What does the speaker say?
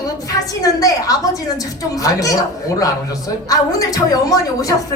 사시는데 아버지는 좀 아니 숫기가 오늘 안 오셨어요? 아, 오늘 저희 어머니 오셨습니다.